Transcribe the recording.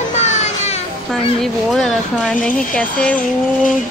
हाँ जी, बहुत ज़्यादा सामान। देखें कैसे वो।